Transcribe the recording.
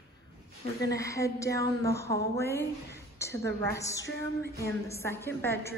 We're gonna head down the hallway to the restroom and the second bedroom.